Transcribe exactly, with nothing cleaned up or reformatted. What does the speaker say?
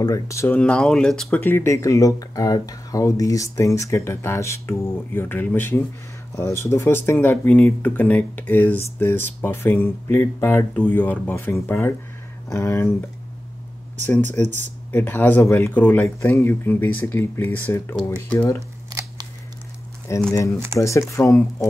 Alright, so now let's quickly take a look at how these things get attached to your drill machine. Uh, so the first thing that we need to connect is this buffing plate pad to your buffing pad, and since it's it has a Velcro like thing, you can basically place it over here and then press it from